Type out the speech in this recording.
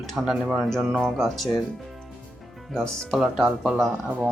ঠান্ডা নিবারণের জন্য গাছের গাছপালা, ডালপালা এবং।